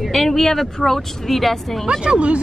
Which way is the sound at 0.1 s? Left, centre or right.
Centre.